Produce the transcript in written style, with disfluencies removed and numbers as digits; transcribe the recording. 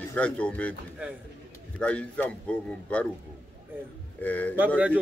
Crystal meth. Tikaisa mubharubhu. Bhabhu racho.